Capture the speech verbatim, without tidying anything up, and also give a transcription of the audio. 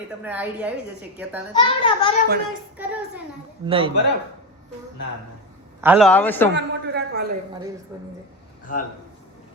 તમને આઈડિયા આવી જશે, કેતા નથી. આપણે બરફ મિક્સ કરવો છે ને? નહીં. બરાબર, ના ના. હાલો, આ વસ્તુ તમારે મોટું રાખો, હાલો, એકમાં રીલ્સ બની જાય. હાલ.